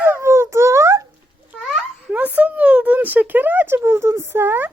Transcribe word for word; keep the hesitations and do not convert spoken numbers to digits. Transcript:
Buldun? Nasıl buldun? Şeker ağacı buldun sen.